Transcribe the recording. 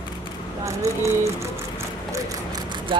Janvi.